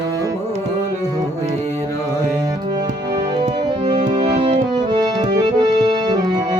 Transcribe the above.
অমর হয়ে রয়।